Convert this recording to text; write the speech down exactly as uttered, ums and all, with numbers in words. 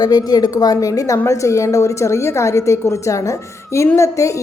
നിറവേറ്റിയെടുക്കുവാൻ വേണ്ടി നമ്മൾ ചെയ്യേണ്ട ഒരു ചെറിയ കാര്യത്തെക്കുറിച്ചാണ് ഇന്നത്തെ.